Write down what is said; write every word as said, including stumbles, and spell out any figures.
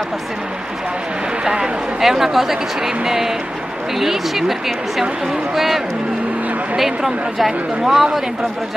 La passione e l'entusiasmo, cioè è una cosa che ci rende felici perché siamo comunque mh, dentro un progetto nuovo, dentro un progetto.